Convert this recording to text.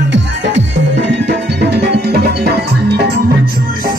(no speech)